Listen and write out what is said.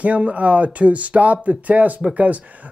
him to stop the test because